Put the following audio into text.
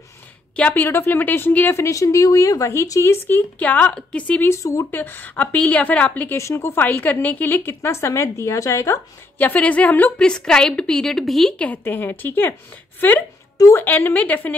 क्या period of limitation की definition दी हुई है, वही चीज की क्या किसी भी सूट, अपील या फिर एप्लीकेशन को फाइल करने के लिए कितना समय दिया जाएगा, या फिर इसे हम लोग प्रिस्क्राइब्ड पीरियड भी कहते हैं, ठीक है। फिर 2N में डेफिनेशन।